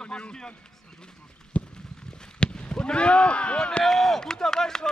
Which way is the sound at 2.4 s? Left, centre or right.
Left.